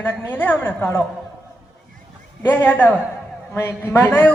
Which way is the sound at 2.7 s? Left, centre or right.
Left.